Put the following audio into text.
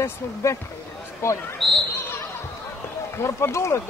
Desnog beka, spolja. Mora pa dole.